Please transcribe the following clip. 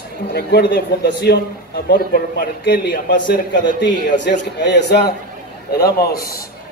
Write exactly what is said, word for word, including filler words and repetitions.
Recuerde, Fundación Amor por Marquelia, más cerca de ti. Así es que ahí está. Le damos.